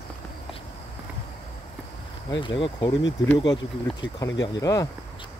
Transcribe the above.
아니, 내가 걸음이 느려가지고 이렇게 가는 게 아니라.